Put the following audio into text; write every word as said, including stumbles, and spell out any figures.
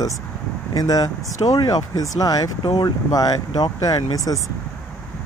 In the story of his life told by Doctor and Missus.